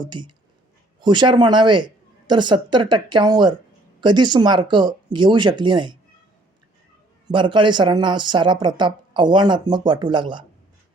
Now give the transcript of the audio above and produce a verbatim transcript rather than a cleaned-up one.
नव्हती. हुशार म्हणावे तर सत्तर टक्क्यांवर कधीच मार्क घेऊ शकली नाही. बरकाळे सरांना सारा प्रताप आव्हानात्मक वाटू लागला.